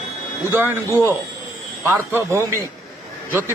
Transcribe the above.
Udayan Guha, Partha Bhowmik, Jyoti.